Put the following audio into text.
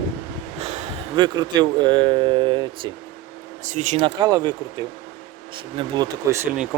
Викрутив ці свічі накала викрутив, щоб не було такої сильної.